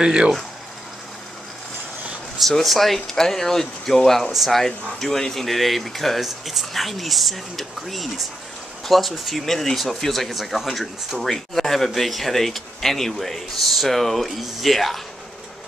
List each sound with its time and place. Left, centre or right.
0.0 s speech: centre
2.5 s speech: centre